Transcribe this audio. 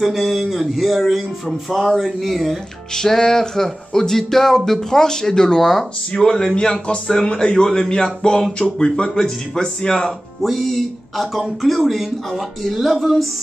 Listening and hearing from far and near, Chers auditeurs de proche et de loin, Siwo le mía ŋkɔ sem eye wole mía kpɔm tso kpuiƒe kple didiƒe siaa. We are concluding our 11th.